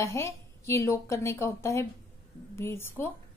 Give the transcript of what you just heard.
है, ये लॉक करने का होता है बीड्स को।